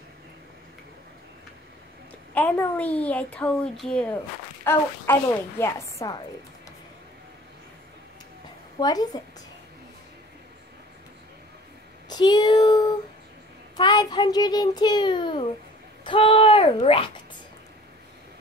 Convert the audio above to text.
Emily, I told you. Oh, Emily, yes, sorry. What is it? 2 502. Correct.